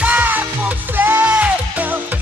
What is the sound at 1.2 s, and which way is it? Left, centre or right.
Music, right.